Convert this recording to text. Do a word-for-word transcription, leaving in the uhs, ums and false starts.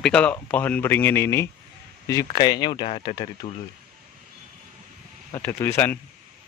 Tapi kalau pohon beringin ini, ini kayaknya udah ada dari dulu. Ada tulisan.